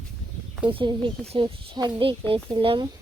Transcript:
কিছু কিছু শাক দেখেছিলাম।